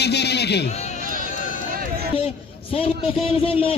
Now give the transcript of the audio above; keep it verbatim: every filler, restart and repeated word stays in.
Kel. Sardor akamiz ham.